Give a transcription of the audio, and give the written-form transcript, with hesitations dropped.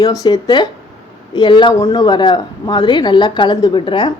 சேர்த்து எல்லாம் ஒன்று வர மாதிரி நல்லா கலந்து விடுறேன்.